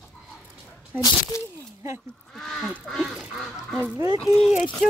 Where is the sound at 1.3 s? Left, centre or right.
Left.